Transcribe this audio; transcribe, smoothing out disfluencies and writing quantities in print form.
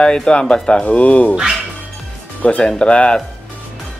Itu ampas tahu, konsentrat.